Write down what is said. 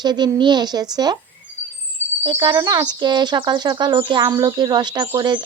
সেদিন নিয়ে এসেছে। এ কারণে আজকে সকাল সকাল ওকে আমলকির রসটা করে।